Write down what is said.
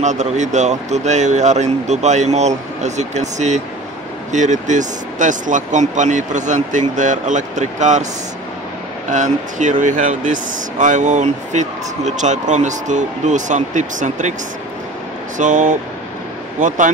Another video. Today we are in Dubai Mall. As you can see, here it is Tesla company presenting their electric cars, and here we have this iWon Fit, which I promised to do some tips and tricks. So what I'm